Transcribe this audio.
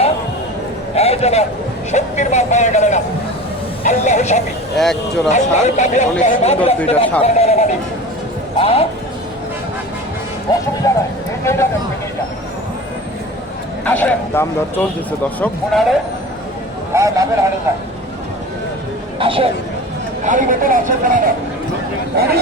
এই যেন শক্তির মাল পাওয়া গেল না। আল্লাহ সাফি। এক জোড়া ষাঁড়, অনেক সুন্দর দুইটা ষাঁড়। অসুবিধা নাই, এইটা দেখবেন, এইটা। আসেন। দাম দর চলতেছে দর্শক। কোন হাড়ে? হ্যাঁ, লাভের হাড়ে যায়। আসেন, খালি বোতল আছে কোন।